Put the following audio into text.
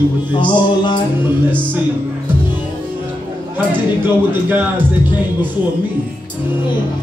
With this, A whole lot. But let's see. How did it go with the guys that came before me?